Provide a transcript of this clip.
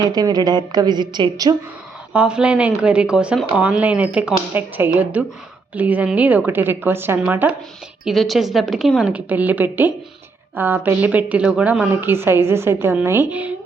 అయితే మీరు డైరెక్ట్గా విజిట్ చేయొచ్చు. ఆఫ్లైన్ ఎంక్వైరీ కోసం ఆన్లైన్ అయితే కాంటాక్ట్ చేయొద్దు ప్లీజ్ అండి. ఇది ఒకటి రిక్వెస్ట్ అనమాట. ఇది వచ్చేసేటప్పటికి మనకి పెళ్లి పెట్టి, పెళ్లి పెట్టిలో కూడా మనకి సైజెస్ అయితే ఉన్నాయి.